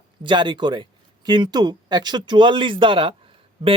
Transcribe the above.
জারি করে, কিন্তু 144 ধারা।